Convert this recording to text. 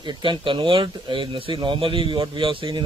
It can convert, see, normally what we have seen in